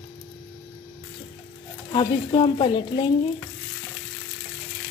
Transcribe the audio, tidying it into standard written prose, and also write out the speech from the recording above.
अब इसको हम पलट लेंगे।